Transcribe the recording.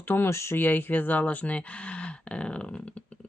В тому, що я їх в'язала ж не.